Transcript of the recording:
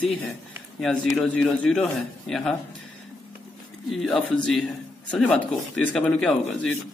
है, यहाँ 0 0 0 है, यहाँ EFG है, समझे बात को। तो इसका वैल्यू क्या होगा, 0।